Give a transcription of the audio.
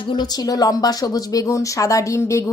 গুলো ছিল লম্বা সবুজ বেগুন, সাদা ডিম বেগুন।